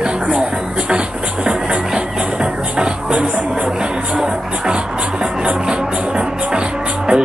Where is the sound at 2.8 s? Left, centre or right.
Right.